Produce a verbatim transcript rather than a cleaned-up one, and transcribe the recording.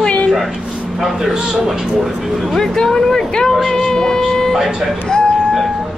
Attraction. However, there is so much more to do in We're going, we're going. Sports, high-tech and emerging medical.